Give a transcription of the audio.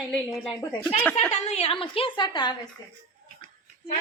લઈ લે એટલે બધા કઈ સાટા નહીં, આમાં ક્યાં સાટા આવે છે?